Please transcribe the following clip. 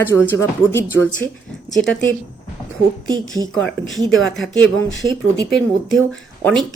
জ্বলছে বা প্রদীপ জ্বলছে, যেটাতে ভর্তি ঘি দেওয়া থাকে এবং সেই প্রদীপের মধ্যেও অনেক।